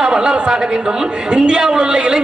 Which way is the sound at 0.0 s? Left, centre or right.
Centre.